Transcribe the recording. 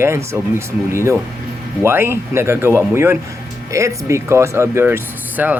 Of Mygz Molino. Why? Nagagawa mo yun? It's because of your self.